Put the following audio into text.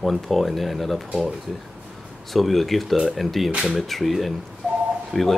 One paw and then another paw, you see. So we will give the anti-inflammatory and we will